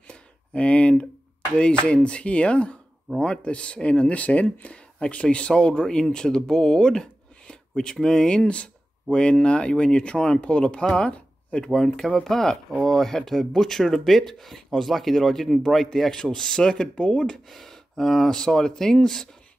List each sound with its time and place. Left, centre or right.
0.1 s a sound: left
1.6 s speech: left
17.5 s speech: centre